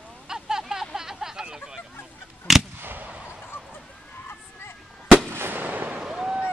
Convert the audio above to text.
I thought it looked like a pumpkin.